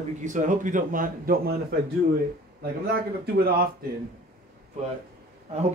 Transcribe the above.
So I hope you don't mind if I do it. Like, I'm not gonna do it often, but I hope.